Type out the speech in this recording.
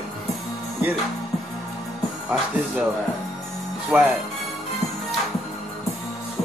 Get it. Watch this though. Swag.